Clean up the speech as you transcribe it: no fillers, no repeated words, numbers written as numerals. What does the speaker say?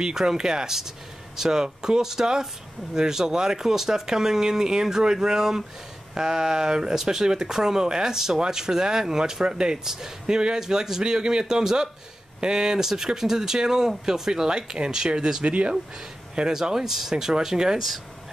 Chromecast. So cool stuff. There's a lot of cool stuff coming in the Android realm, especially with the ChromeOS, so watch for that and watch for updates. Anyway, guys, if you like this video, give me a thumbs up and a subscription to the channel. Feel free to like and share this video. And as always, thanks for watching, guys.